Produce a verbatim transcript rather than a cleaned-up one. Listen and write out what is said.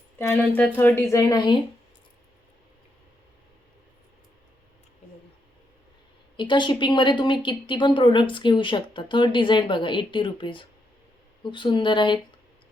त्यानंतर third design आहे. एका शिपिंगमध्ये तुम्ही किती पण प्रोडक्ट्स घेऊ शकता. थर्ड डिझाईन बघा, एट्टी रुपीज, खूप सुंदर आहेत.